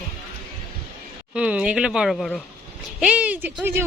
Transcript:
এগুলো বড় বড়। এই যে ওই যে।